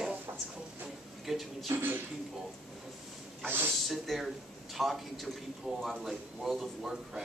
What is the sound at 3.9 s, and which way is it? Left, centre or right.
Speech, centre.